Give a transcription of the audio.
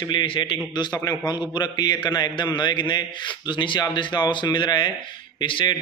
Setting. दोस्तों अपने phone को पूरा क्लियर करना है एकदम नए के नए। दोस्तों नीचे आप देखते ऑप्शन मिल रहा है।